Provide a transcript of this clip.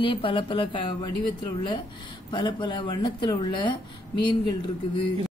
பல பல வடிவத்தில் உள்ள பல பல வண்ணத்தில் உள்ள மீன்கள் இருக்குது.